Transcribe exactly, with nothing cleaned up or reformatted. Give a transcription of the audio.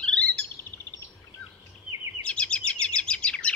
(no speech)